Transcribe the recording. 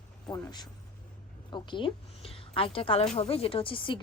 1500। ওকে, আরেকটা কালার হবে যেটা হচ্ছে সি।